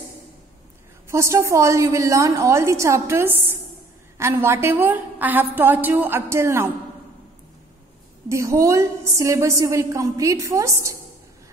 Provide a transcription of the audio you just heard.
First of all, you will learn all the chapters and whatever I have taught you up till now. The whole syllabus you will complete first.